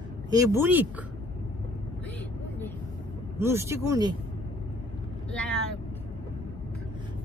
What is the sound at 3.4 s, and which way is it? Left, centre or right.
Speech, centre.